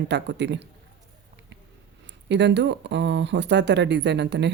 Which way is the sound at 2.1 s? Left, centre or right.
Right.